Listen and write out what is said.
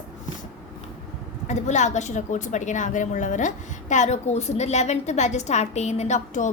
അതുപോലെ ആകാശ റെക്കോർഡ്സ് പഠിക്കാൻ ആഗ്രഹമുള്ളവർ ടാരോ കോഴ്സിന്റെ 11th batch start ചെയ്യുന്നുണ്ട്.